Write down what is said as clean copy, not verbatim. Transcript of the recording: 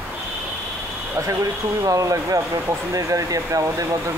আশা করি খুবই ভালো লাগবে। আপনার পছন্দের গাড়িটি আপনি আমাদের মাধ্যমে।